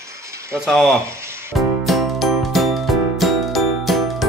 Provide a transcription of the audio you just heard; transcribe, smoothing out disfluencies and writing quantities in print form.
要抄哦。